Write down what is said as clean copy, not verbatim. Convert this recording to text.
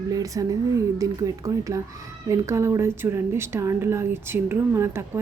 Blades అనేది దీనికి పెట్టుకొని ఇట్లా వెనకాల కూడా చూడండి స్టాండ్ లాగా ఇచ్చిండ్రు. మన తక్కువ.